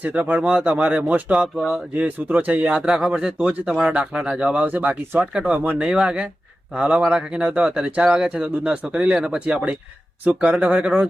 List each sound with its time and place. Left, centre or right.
0.0 s speech: right
2.6 s speech: centre
3.3 s speech: right
3.7 s speech: centre
3.9 s speech: right
5.4 s speech: right
5.8 s speech: centre
7.6 s speech: centre
7.9 s speech: right